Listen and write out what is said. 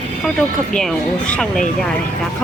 ခောက်တော့ခပြန်ကိုရှောက်လဲကြတယ်ဒါ။